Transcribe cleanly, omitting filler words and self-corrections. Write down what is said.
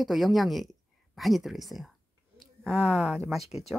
또 영양이 많이 들어있어요. 아주 맛있겠죠?